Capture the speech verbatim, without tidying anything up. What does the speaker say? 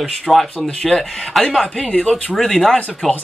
Stripes on the shirt, and in my opinion it looks really nice, of course.